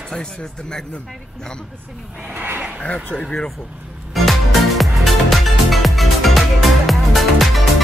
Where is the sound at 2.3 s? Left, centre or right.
Right.